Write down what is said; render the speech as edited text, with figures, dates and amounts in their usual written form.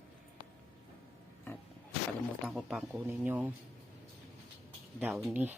At kalimutan ko pang kunin yung downy.